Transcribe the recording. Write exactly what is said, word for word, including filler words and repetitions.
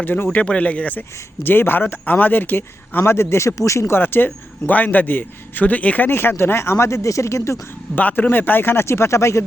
জন্য উঠে পড়ে লেগে গেছে। যেই ভারত আমাদেরকে আমাদের দেশে পুশিন করাচ্ছে গোয়েন্দা দিয়ে, শুধু এখানেই ক্ষান্ত নয়, আমাদের দেশের কিন্তু বাথরুমে পায়খানা চিপা চাপাই কিন্তু।